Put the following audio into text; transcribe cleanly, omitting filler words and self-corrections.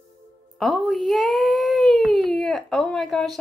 Oh, yay! Oh my gosh,